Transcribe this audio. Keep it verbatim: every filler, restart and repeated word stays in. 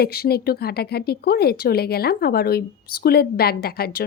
সেকশনে একটু ঘাটাঘাটি করে চলে গেলাম আবার ওই স্কুলের ব্যাগ দেখার জন্য।